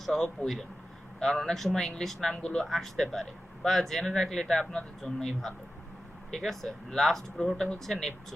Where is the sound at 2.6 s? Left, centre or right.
Centre.